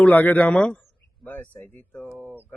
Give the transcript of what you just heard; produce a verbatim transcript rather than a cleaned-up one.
એવું લાગે છે આમાં? બસ, હજી તો.